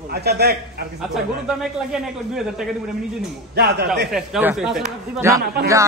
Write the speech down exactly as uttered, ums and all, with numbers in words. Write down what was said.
আচ্ছা দেখ আর কিছু। আচ্ছা গরুর দাম এক লাখ এক লাখ দুই হাজার টাকা দিব, আমি নিজে নিব। যা যা যা। না না। যা।